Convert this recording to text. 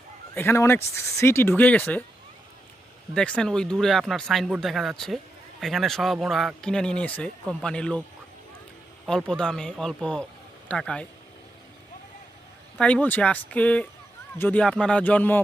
এখানে অনেক সিটি ঢুকে গেছে, দেখছেন ওই দূরে আপনার সাইনবোর্ড দেখা যাচ্ছে। এখানে সব ওরা কিনে নিয়ে নিয়েছে কোম্পানির লোক, অল্প দামে অল্প টাকায়। তাই বলছি, আজকে যদি আপনারা জন্ম